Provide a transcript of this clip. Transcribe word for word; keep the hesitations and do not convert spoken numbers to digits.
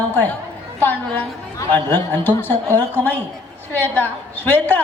नाव काय? पांडुरंग. पांडुरंग. आणि तुमचं? रखमाई? श्वेता. श्वेता.